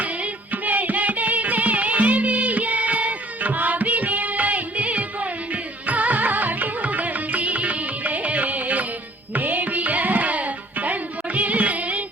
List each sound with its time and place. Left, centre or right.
0.0 s music: right